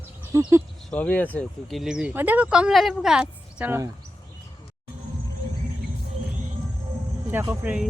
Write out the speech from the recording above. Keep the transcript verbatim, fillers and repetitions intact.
সবই আছে, তুই কি নিবি? ওই দেখো কমলা লেবু গাছ, চলো। হ্যাঁ। দেখো ফ্রেন্ড।